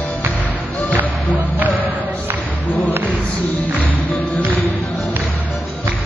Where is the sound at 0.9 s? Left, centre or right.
Right.